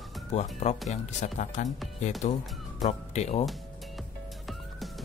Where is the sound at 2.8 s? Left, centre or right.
Left.